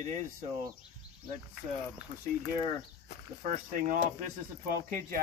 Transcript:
It is, so let's proceed here. The first thing off, this is the 12K jack.